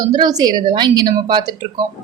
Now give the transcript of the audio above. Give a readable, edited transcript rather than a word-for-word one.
தொந்தரவு செய்யறதெல்லாம் இங்க நம்ம பார்த்துட்டு இருக்கோம்.